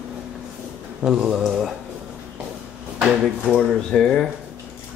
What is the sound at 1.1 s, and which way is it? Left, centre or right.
Speech, right.